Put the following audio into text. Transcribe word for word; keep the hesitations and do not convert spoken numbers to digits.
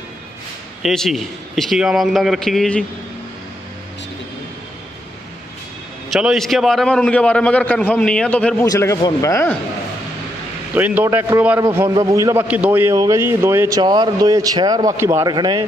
AC, इसकी क्या मांग दांग रखी गई है जी? चलो इसके बारे में और उनके बारे में अगर कंफर्म नहीं है तो फिर पूछ लेंगे फ़ोन पे, हैं? तो इन दो ट्रैक्टर के बारे में फ़ोन पे पूछ लो। बाकी दो ये हो गए जी, दो ये चार, दो ये छः और बाकी बाहर खड़े हैं।